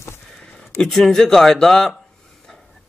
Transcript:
Üçüncü qayda.